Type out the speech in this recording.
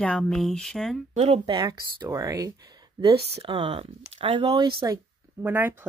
Dalmatian. Little backstory. This, I've always, like, when I